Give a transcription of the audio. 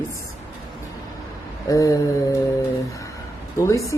Dolayısıyla